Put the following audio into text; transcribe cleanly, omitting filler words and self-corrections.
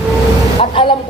At alam